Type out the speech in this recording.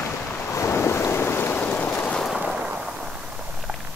(no speech)